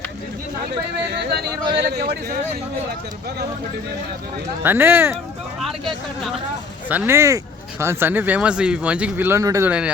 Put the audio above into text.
40,000 దాని 20,000కి ఎవడి? సన్నీ. ఆర్కే కన్నా. సన్నీ, సన్నీ ఫేమస్. ఈ మంచికి పిల్లలు ఉంటే చూడండి.